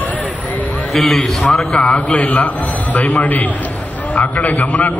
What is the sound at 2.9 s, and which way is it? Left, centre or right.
A man's voice, left.